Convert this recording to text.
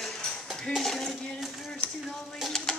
Who's gonna get it first? Who's all the way to the